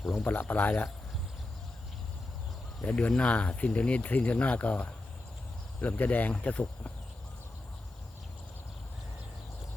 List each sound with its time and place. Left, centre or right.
0.3 s speech: left
2.8 s speech: centre